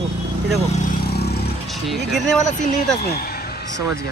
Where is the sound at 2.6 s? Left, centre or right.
Left.